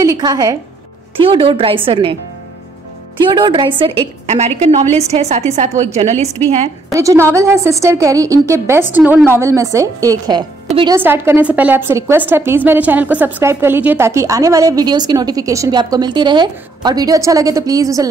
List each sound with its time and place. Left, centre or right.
0.0 s a woman's voice: centre
3.2 s a woman's voice: centre